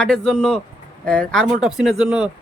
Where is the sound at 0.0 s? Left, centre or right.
Centre.